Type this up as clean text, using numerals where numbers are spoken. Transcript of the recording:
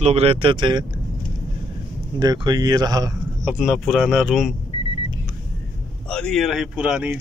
लोग रहते थे। देखो ये रहा अपना पुराना रूम और ये रही पुरानी।